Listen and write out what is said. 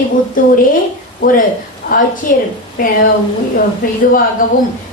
புத்தூரே ஒரு ஆட்சியர் இதுவாகவும்.